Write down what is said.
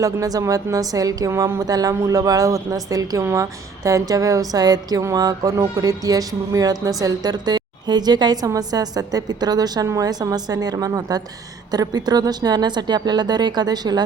लग्न जमत नसेल किंवा मग त्याला मुलं बाळं होत नसतील किंवा त्यांच्या व्यवसायात किंवा नोकरीत यश मिळत नसेल, तर ते हे जे काही समस्या असतात ते पितृदोषांमुळे समस्या निर्माण होतात. तर पितृदोष निवारण्यासाठी आपल्याला दर एकादशीला.